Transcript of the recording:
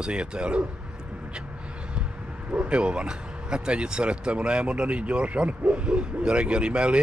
Az étel. Úgy. Jó van. Hát ennyit szerettem volna elmondani így gyorsan, a reggeli mellé.